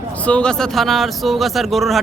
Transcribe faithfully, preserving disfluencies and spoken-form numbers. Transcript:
চৌগাছা থানার চৌগাছার গরুর হাট।